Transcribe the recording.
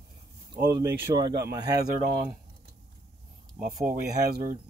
Always make sure I got my hazard on, my four-way hazard.